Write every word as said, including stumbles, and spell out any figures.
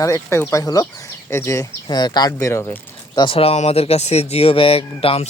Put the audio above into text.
একটাই উপায় হলো এই যে কাঠ বেরোবে। তাছাড়াও আমাদের কাছে জিও ব্যাগ, ডাম।